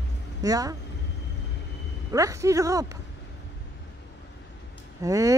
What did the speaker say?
Ja. Leg die erop.